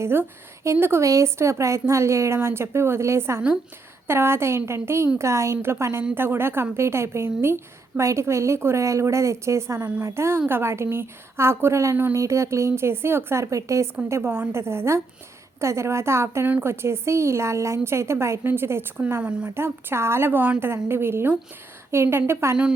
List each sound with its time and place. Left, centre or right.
0.0 s a woman's voice: right
14.1 s a woman's voice: right
19.2 s speech: centre
19.5 s a woman's voice: right